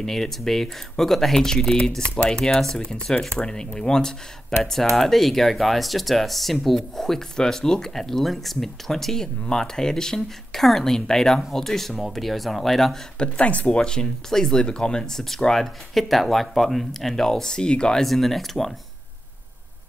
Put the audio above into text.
Need it to be. We've got the HUD display here, so we can search for anything we want. But there you go, guys. Just a simple, quick first look at Linux Mint 20 Mate Edition, currently in beta. I'll do some more videos on it later. But thanks for watching. Please leave a comment, subscribe, hit that like button, and I'll see you guys in the next one.